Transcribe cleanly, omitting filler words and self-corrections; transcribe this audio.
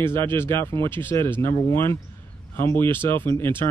Things that I just got from what you said is, number one, humble yourself in terms